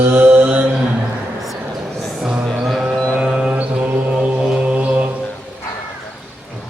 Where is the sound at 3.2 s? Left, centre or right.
Centre.